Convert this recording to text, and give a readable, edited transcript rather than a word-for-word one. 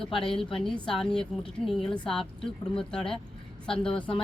படையல் பண்ணி சாமியை கும்பிட்டுட்டு நீங்களும் சாப்பிட்டு குடும்பத்தோட சந்தோஷமாக.